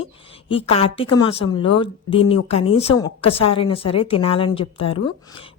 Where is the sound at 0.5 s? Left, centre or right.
Centre.